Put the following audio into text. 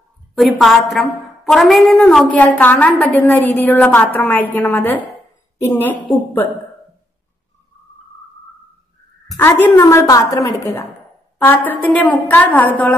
ഒരു പാത്രം, പുറമേ നിന്ന് നോക്കിയാൽ കാണാൻ പറ്റുന്ന രീതിയിലുള്ള പാത്രമായിരിക്കണം അത്. പിന്നെ ഉപ്പ്. ആദ്യം നമ്മൾ പാത്രം എടുക്കുക. പാത്രത്തിന്റെ മുക്കാൽ ഭാഗത്തോളം.